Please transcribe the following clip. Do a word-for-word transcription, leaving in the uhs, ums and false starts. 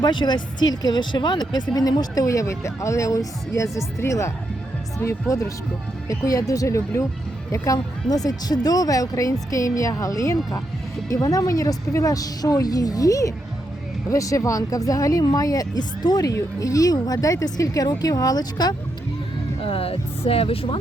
Бачила стільки вишиванок, ви собі не можете уявити. Але ось я зустріла свою подружку, яку я дуже люблю, яка носить чудове українське ім'я Галинка. І вона мені розповіла, що її вишиванка взагалі має історію. І їй, вгадайте, скільки років, Галочка? Е, Це вишиванка.